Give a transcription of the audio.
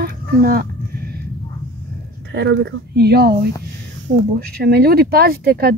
Na... Aerobika. Joj, ubošće me. Ljudi, pazite kad